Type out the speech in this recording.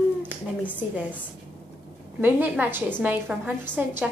Let me see this. Moonlit Matcha is made from 100%